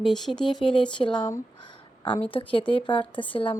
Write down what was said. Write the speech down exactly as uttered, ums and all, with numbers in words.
বেশি দিয়ে ফেলেছিলাম, আমি তো খেতেই পারতেছিলাম।